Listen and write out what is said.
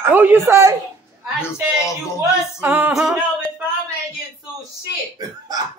Who you say? I tell you what, Uh-huh. No, Miss Favre ain't getting sued shit.